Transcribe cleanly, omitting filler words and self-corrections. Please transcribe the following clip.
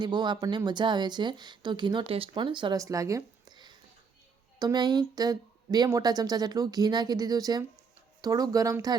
બહુ આપણને મજા આવે છે, તો ઘીનો ટેસ્ટ પણ સરસ લાગે. તો મેં અહીં 2 મોટા ચમચા જેટલું ઘી નાખી દીધું છે. થોડુંક ગરમ થાય.